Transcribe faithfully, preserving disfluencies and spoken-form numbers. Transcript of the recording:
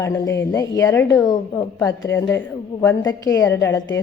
ಬಾಣಲೆಯಲ್ಲೇ ಎರಡು ಪಾತ್ರೆ, ಅಂದರೆ ಒಂದಕ್ಕೆ ಎರಡು ಅಳತೆ.